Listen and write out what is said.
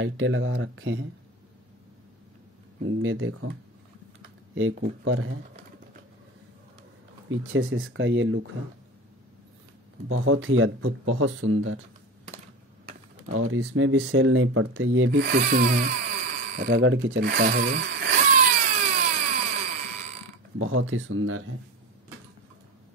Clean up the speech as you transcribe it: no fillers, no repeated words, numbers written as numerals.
लाइटें लगा रखे हैं। ये देखो एक ऊपर है, पीछे से इसका ये लुक है, बहुत ही अद्भुत, बहुत सुंदर। और इसमें भी सेल नहीं पड़ते, ये भी पुशिंग है, रगड़ के चलता है ये, बहुत ही सुंदर है।